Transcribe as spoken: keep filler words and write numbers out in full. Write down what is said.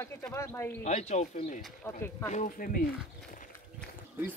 Ceva mai... Aici o femeie. Ok, hai. E o femeie.